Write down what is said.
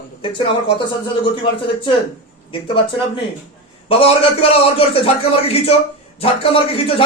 দেখছেন আমার কথার সাথে সাথে গতি বাড়ছে, দেখছেন? দেখতে পাচ্ছেন আপনি? বাবা আর গতি বাড়াও, আর জোরসে ঝাটকা মারকে খিচো, ঝাটকা মারকে খিচো।